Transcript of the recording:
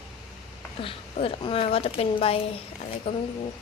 เปิดออกมาก็จะเป็นใบอะไรก็ไม่รู้